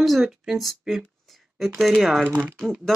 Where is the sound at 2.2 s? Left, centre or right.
Right.